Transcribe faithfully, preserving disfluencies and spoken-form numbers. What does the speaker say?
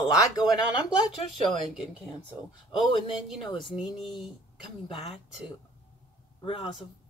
A lot going on. I'm glad your show ain't getting canceled. Oh, and then, you know, is Nene coming back to Real House of